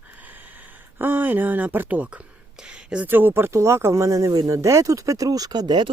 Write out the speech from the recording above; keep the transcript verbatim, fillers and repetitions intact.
Ай, на, на, портулак. Із-за цього портулака в мене не видно, де тут петрушка, де тут.